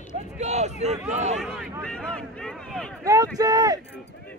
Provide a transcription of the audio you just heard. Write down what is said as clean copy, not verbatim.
Let's go, Bounce it!